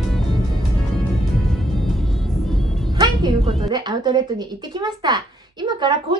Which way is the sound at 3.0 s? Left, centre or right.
Centre.